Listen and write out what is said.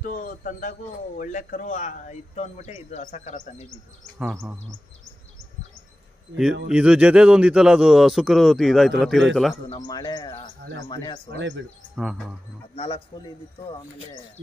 ತಂದಾಗೂ ಒಳ್ಳೆ ಕರು ಇತ್ತು ಅಂದ್ಬಿಟ್ಟೆ ಇದು ಹಸ ಕರ ತಂದಿದ್ದು. ಹಾಂ ಹಾಂ ಹಾಂ. ಇದು ಜೊತೆದು ಒಂದು ಇತ್ತಲ್ಲ, ಅದು ಹಸುಕರು ಇದಾಯ್ತಲ್ಲ, ತೀರೋಯ್ತಲ್ಲ. ಅದು ನಮ್ಮ ಹಳೆ ನಮ್ಮ ಮನೆ ಹಸು. ಹಾಂ ಹಾಂ ಹಾಂ. 14 ಸ್ಕೂಲ್ ಇದ್ದಿತ್ತು. ಆಮೇಲೆ.